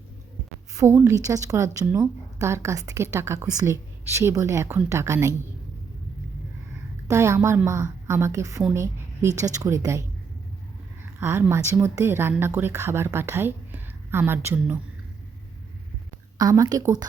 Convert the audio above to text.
Phone recharge করার জন্য তার কাছ থেকে টাকা খুঁজলে সে বলে এখন টাকা নাই। তাই আমার মা আমাকে ফোনে রিচার্জ করে দেয় আর মাঝে মধ্যে রান্না করে খাবার পাঠায় আমার জন্য। আমাকে কোথাও।